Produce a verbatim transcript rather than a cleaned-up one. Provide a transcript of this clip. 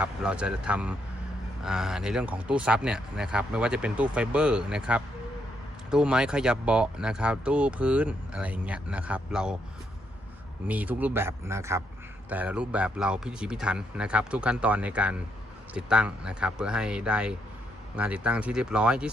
เราจะทำ อ่าในเรื่องของตู้ซับเนี่ยนะครับไม่ว่าจะเป็นตู้ไฟเบอร์นะครับ ตู้ไม้ขยับเบาะนะครับ ตู้พื้นอะไรอย่างเงี้ยนะครับ เรา มีทุกรูปแบบนะครับ แต่ละรูปแบบเราพิถีพิถันนะครับ ทุกขั้นตอนในการติดตั้งนะครับ เพื่อให้ได้ งานติดตั้งที่เรียบร้อยที่